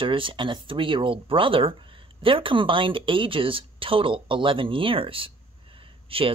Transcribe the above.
And a 3-year-old brother. Their combined ages total 11 years. She has